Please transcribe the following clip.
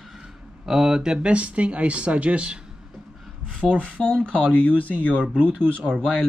The best thing I suggest for phone call, you're using your Bluetooth or wireless.